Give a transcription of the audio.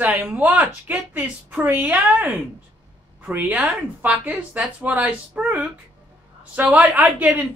Same watch. Get this pre-owned. Pre-owned, fuckers. That's what I spruik. So I'd get in